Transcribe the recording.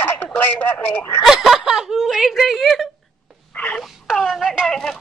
Guy just waved at me. Who waved at you? Oh, that guy just